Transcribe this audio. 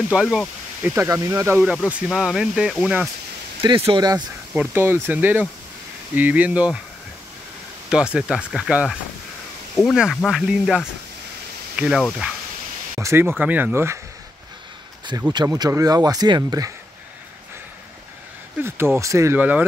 Algo, esta caminata dura aproximadamente unas 3 horas por todo el sendero y viendo todas estas cascadas, unas más lindas que la otra. Seguimos caminando, ¿eh? Se escucha mucho ruido de agua siempre. Esto es todo selva, la verdad.